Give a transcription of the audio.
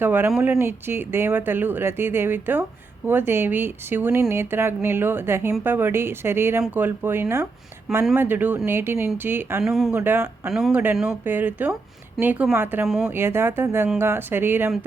వరములనిచ్చి దేవతలు రతీదేవితో, ఓ దేవి, శివుని నేత్రాగ్నిలో దహింపబడి శరీరం కోల్పోయిన మన్మధుడు నేటి నుంచి అనంగుడను పేరుతో నీకు మాత్రము యథాతథంగా శరీరంతో.